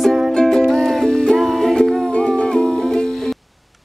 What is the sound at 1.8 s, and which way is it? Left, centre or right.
Music, centre.